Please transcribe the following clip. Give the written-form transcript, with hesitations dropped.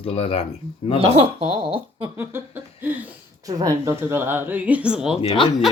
Dolarami. No dobra. No. Czy będą te dolary i złota? Nie wiem, nie.